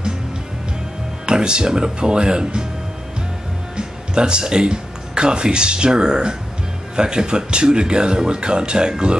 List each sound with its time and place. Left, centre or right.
1.2 s speech: right
3.7 s speech: right